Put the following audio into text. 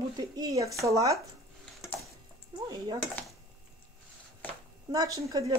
Бути і як салат, ну і як начинка для